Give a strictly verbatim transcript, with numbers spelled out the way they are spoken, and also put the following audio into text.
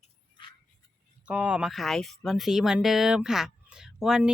ก็มาขายบอนสีเหมือนเดิมค่ะ วันนี้